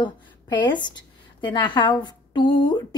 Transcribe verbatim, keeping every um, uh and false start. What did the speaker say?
paste. Then I have two.